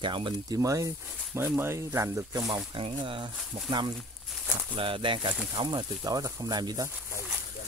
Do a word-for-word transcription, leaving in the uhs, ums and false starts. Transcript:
Cạo mình chỉ mới mới mới làm được trong vòng khoảng một năm, hoặc là đang cạo truyền thống là tuyệt đối là không làm gì đó.